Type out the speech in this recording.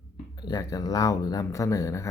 อยากจะเล่าหรือนำเสนอนะครับ